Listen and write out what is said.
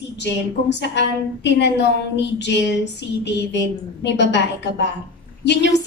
Si Jill, kung saan tinanong ni Jill si David, "May babae ka ba?" Yun yung